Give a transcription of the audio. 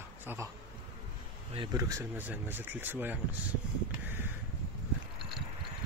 Ça va. هي بروكسل مازال 3 سوايع ونص.